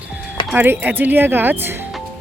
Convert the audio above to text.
আর এই অ্যাজেলিয়া গাছ।